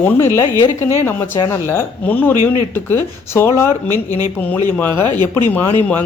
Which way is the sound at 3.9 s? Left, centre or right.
Right.